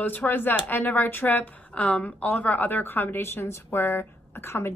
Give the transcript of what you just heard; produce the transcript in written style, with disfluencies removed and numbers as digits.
Towards the end of our trip, all of our other accommodations were